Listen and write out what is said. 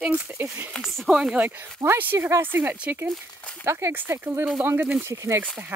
Things that if you saw and you're like, why is she harassing that chicken? Duck eggs take a little longer than chicken eggs to hatch.